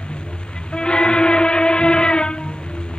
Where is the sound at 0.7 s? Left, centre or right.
Left.